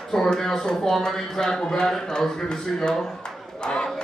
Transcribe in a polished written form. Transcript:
Tore it down so far. My name's Akrobatik. I was good to see y'all.